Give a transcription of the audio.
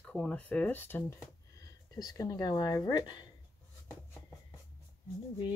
Corner first, and just going to go over it and